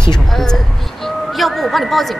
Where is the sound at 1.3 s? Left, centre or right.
Centre.